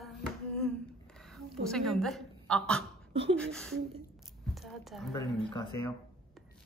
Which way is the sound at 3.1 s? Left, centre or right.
Centre.